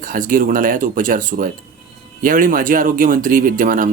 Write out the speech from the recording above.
खासगी रुग्णालयात उपचार सुरू आहेत. यावेळी माजी आरोग्यमंत्री, विद्यमान.